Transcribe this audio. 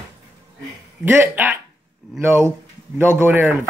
Get out. No. Don't go in there and